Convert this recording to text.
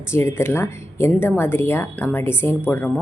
எடுத்துடலாம். எந்த மாதிரியாக நம்ம டிசைன் போடுறோமோ.